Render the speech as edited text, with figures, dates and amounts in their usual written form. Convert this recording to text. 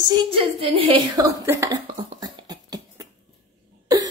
She just inhaled that whole egg.